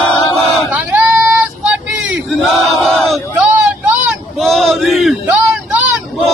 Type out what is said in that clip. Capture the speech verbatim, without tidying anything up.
Congress party. Down down Modi. Down down.